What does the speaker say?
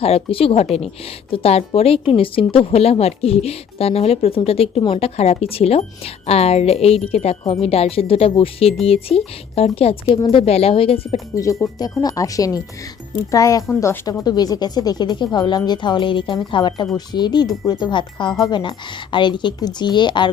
খারাপ কিছু ঘটেনি। তো তারপরে একটু নিশ্চিন্ত হলাম আর কি, তা না হলে প্রথমটাতে একটু মনটা খারাপই ছিল। আর এই দিকে দেখো আমি ডাল সেদ্ধটা বসিয়ে দিয়েছি, কারণ কি আজকে আমাদের বেলা হয়ে গেছে, বাট পুজো করতে এখনও আসেনি। প্রায় এখন 10টা মতো বেজে গেছে। দেখে দেখে ভাবলাম যে তাহলে এদিকে আমি খাবারটা বসিয়ে দিই, দুপুরে তো ভাত খাওয়া হবে না। আর এদিকে একটু জিরে আর